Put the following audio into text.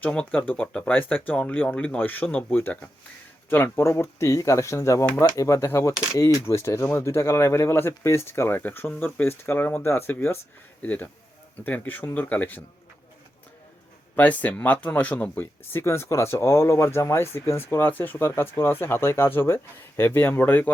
চমৎকার দোপাট্টা। প্রাইস থাকছে only only 990 টাকা। চলেন পরবর্তী কালেকশনে যাবো আমরা। এবার দেখাবো হচ্ছে এই ড্রেসটা। এটার মধ্যে দুইটা কালার অ্যাভেলেবেল আছে। পেস্ট কালার, একটা সুন্দর পেস্ট কালারের মধ্যে আছে ভিউয়ার্স। এই যেটা দেখেন কি সুন্দর collection. Price same, মাত্র 990। সিকোয়েন্স করা আছে অল ওভার জামায়, সিকোয়েন্স করা আছে, সুতার কাজ করা আছে, হাতায় কাজ হবে, হেভি এমব্রয়ডারি।